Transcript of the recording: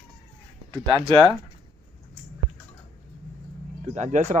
Dut Anja. Dut Anja.